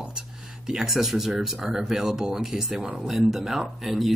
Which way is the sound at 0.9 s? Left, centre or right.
Centre.